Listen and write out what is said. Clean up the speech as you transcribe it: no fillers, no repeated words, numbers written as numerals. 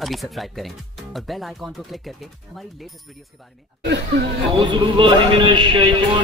अभी सब्सक्राइब करें और बेल आइकॉन को क्लिक करके हमारी लेटेस्ट वीडियोस के बारे में। أعوذ بالله من الشيطان.